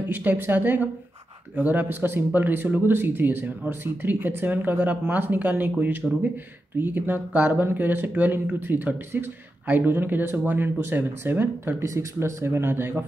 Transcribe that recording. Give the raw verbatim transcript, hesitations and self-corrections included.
इस टाइप से आ जाएगा। तो अगर आप इसका सिंपल रेशियो लोगे तो सी three H seven और सी three H seven का अगर आप मास निकालने की कोशिश करोगे तो ये कितना, कार्बन की वजह से twelve into three thirty six, hydrogen की वजह से one into seven seven, thirty six plus seven आ जाएगा।